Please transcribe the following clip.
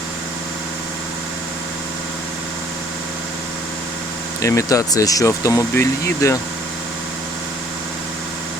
Імітація, що автомобіль їде.